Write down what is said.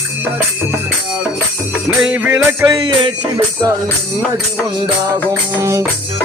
நெய் விளக்கை ஏற்றி வைத்தால் நிம்மதி உண்டாகும்.